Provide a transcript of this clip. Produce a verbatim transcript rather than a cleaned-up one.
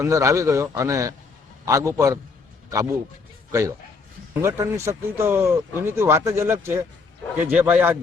અંદર આવી ગયો અને આગ ઉપર કાબુ કર્યો. સંગઠનની શક્તિ તો એની તો વાત જ અલગ છે કે જે ભાઈ આ.